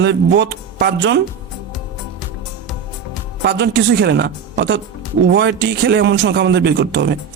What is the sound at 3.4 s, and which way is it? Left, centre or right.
Speech, right.